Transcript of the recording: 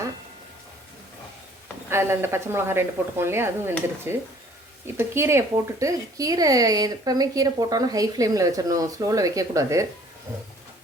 அதில் அந்த பச்சை மிளகா ரெண்டு போட்டுக்கோம் இல்லையா, அதுவும் வெந்துருச்சு. இப்போ கீரையை போட்டுட்டு, கீரை எப்போவுமே கீரை போட்டோன்னா ஹை ஃப்ளேமில் வச்சிடணும், ஸ்லோவில் வைக்கக்கூடாது.